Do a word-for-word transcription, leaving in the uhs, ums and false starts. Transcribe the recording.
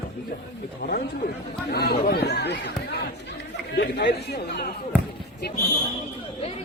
Itu orang cuy. Dia kita air sih.